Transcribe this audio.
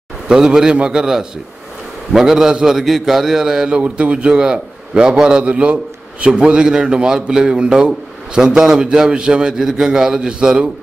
తదుపరి మకర రాశి. మకర రాశి వారికి కార్యాలయాల్లో, వృత్తి ఉద్యోగ వ్యాపారాదుల్లో చెప్పుకోదగినటువంటి మార్పులేవి ఉండవు. సంతాన విద్యా విషయమై దీర్ఘంగా ఆలోచిస్తారు.